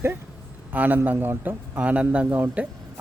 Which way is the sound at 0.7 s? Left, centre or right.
Right.